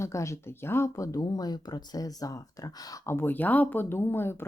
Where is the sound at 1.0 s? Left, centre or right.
Left.